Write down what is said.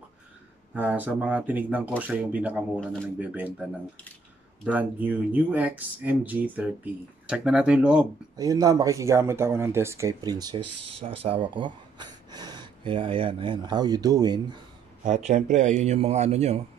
Sa mga tinignan ko, siya yung pinakamura na nagbebenta ng brand new NUX MG30. Check na natin yung loob. Ayun na, makikigamit ako ng desk kay Princess sa asawa ko. Kaya ayan, ayan. How you doing? At syempre, ayun yung mga ano nyo.